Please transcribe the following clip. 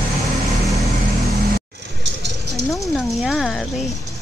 Anong nangyari?